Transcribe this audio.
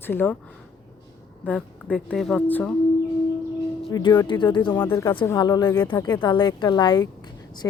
ছিল, দেখতেই পাচ্ছ। ভিডিওটি যদি তোমাদের কাছে ভালো লেগে থাকে তাহলে একটা লাইক।